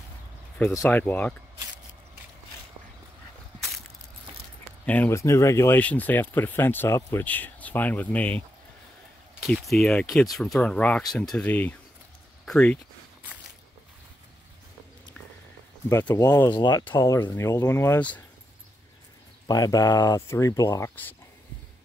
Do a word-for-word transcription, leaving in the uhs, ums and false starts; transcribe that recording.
for the sidewalk. And with new regulations, they have to put a fence up, which is fine with me. Keep the uh, kids from throwing rocks into the creek. But the wall is a lot taller than the old one was by about three blocks.